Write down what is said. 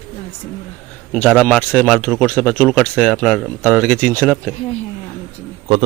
লালসিংমুড়া। যারা মারছে, মারধর করছে বা চুল কাটছে আপনার, তাদেরকে চিনছেন আপনি? হ্যাঁ, আমি চিনি। কত?